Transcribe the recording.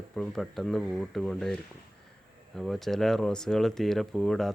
എപ്പോഴും പെട്ടെന്ന് പൂവിട്ടുകൊണ്ടേയിരിക്കും. അപ്പോൾ ചില റോസുകൾ തീരെ പൂവിടാത്ത.